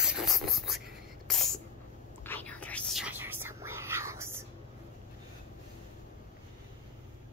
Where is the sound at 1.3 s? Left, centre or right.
Centre.